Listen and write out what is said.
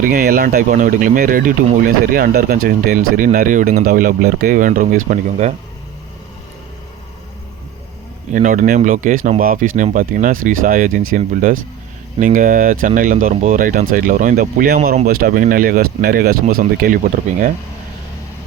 வரைக்கும் எல்லா டைப்பான வீடுங்களுமே ready to மூவ்லையும் சரி, அண்டர் கன்ஸ்ட்ரக்ஷன் சரி, நிறைய வீடுங்க வந்து அவைலபிளாக இருக்குது. வேண்டவங்க யூஸ் பண்ணிக்கோங்க. என்னோடய நேம் லோகேஷ். நம்ம ஆஃபீஸ் நேம் பார்த்தீங்கன்னா Sri Sai agency and filters. நீங்கள் சென்னையிலேருந்து வரும்போது ரைட் ஹேண்ட் சைடில் வரும். இந்த புளியாமரம் பஸ் ஸ்டாப்பிங் நிறைய கஸ்டமர்ஸ் வந்து கேள்விப்பட்டிருப்பீங்க.